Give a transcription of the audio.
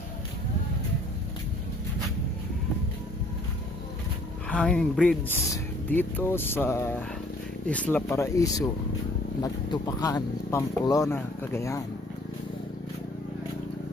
Hanging bridge dito sa Isla Paraiso, Nagtupacan, Pamplona, Cagayan.